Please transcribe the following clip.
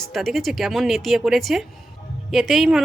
তা দেখেছে কেমন নেতিয়ে পড়েছে। এতেই মানুষ।